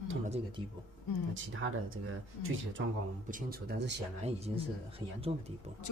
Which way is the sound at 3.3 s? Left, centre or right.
Right.